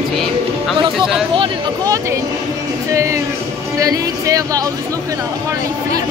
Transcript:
Team. And Well, according to the league table that I was just looking at, apparently Fleetwood.